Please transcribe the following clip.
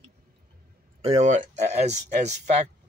You know what? As fact.